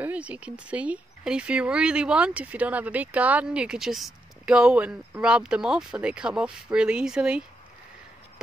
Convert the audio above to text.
As you can see. And if you really want, if you don't have a big garden, you could just go and rub them off and they come off really easily.